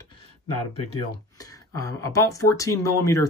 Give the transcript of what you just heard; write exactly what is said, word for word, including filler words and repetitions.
not a big deal. Um, about fourteen millimeter.